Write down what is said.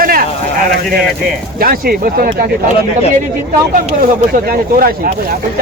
83, 283. તમે એની ચિંતા હું કેમ કરો છો? 283, 84.